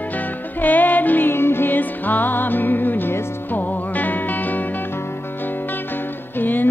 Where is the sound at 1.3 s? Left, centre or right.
Left.